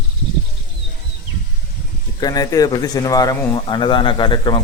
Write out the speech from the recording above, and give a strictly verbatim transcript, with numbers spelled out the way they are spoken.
ఇక్కడనైతే ప్రతి శనివారము అన్నదాన కార్యక్రమం.